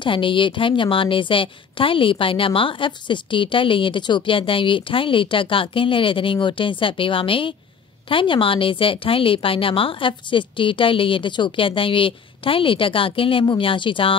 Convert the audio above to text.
ထန်နေ၍ထိုင်းမြန်မာနယ်စပ်ထိုင်းလေပိုင်နက်မှာ F-60 တိုက်လေယာဉ်တချို့ပျံသန်း၍ထိုင်းလေတပ်ကကင်းလှည့်တဲ့သတင်းကိုတင်ဆက်ပေးပါမယ်။ထိုင်းမြန်မာနယ်စပ်ထိုင်းလေပိုင်နက်မှာ F-60 တိုက်လေယာဉ်တချို့ပျံသန်း၍ထိုင်းလေတပ်ကကင်းလှည့်မှုများရှိကြောင်း။